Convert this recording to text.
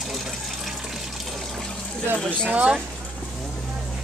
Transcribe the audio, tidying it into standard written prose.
Is it a wishing well?